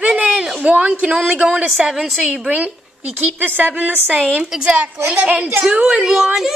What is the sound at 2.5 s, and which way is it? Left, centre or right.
Speech, right.